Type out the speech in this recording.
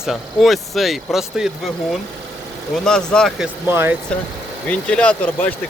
Ось цей простий двигун. У нас захист мається. Вентилятор, бачите,